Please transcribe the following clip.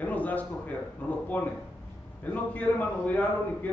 Él nos da a escoger, nos lo pone. Él no quiere manosearlo ni quiere.